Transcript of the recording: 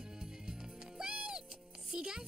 Wait! See you guys.